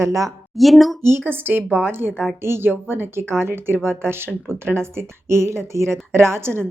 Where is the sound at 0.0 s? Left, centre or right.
Right.